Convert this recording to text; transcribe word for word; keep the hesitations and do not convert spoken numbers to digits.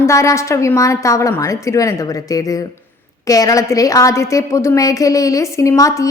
അന്താരാഷ്ട്ര വിമാനത്താവളമാണ് തിരുവനന്തപുരത്തേത്. കേരളത്തിലെ ആദ്യത്തെ പൊതുമേഖലയിലെ സിനിമാ.